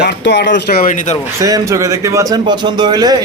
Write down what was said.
মাত্র 1800 টাকা ভাই নিতে পারবো। সেম চোখে দেখতে পাচ্ছেন, পছন্দ হলে।